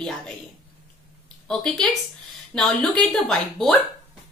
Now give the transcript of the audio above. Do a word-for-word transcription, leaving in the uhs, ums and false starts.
आ गई है। Okay kids, now look at the white board.